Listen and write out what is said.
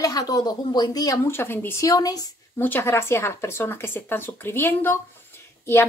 A todos un buen día, muchas bendiciones, muchas gracias a las personas que se están suscribiendo y a